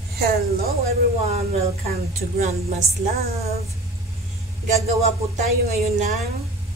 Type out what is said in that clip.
Hello everyone! Welcome to Grandma's Love. Gagawa po tayo ngayon ng